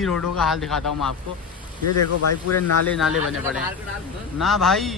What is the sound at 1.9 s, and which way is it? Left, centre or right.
Speech, left.